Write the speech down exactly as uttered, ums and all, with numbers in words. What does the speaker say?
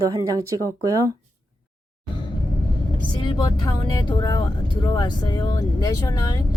한 장 찍었고요. 실버타운에 돌아 들어왔어요. National.